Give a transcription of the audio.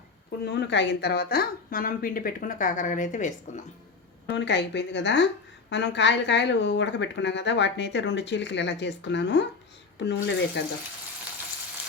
ఇప్పుడు నూనె కాగిన తర్వాత మనం పిండి పెట్టుకున్న కాకరకాయలు అయితే వేసుకుందాం. నూనె కాగిపోయింది కదా, మనం కాయలు కాయలు ఉడకబెట్టుకున్నాం కదా, వాటిని అయితే 2 చీలికలు ఎలా చేసుకున్నాను. ఇప్పుడు నూనెలో వేసేద్దాం.